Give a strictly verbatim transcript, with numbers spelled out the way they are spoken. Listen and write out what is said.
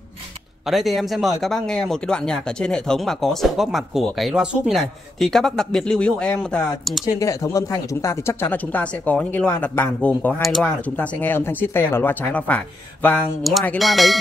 Ở đây thì em sẽ mời các bác nghe một cái đoạn nhạc ở trên hệ thống mà có sự góp mặt của cái loa sub như này. Thì các bác đặc biệt lưu ý hộ em là trên cái hệ thống âm thanh của chúng ta thì chắc chắn là chúng ta sẽ có những cái loa đặt bàn gồm có hai loa là chúng ta sẽ nghe âm thanh system là loa trái loa phải. Và ngoài cái loa đấy.